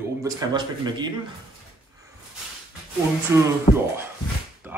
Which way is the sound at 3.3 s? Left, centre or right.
Centre.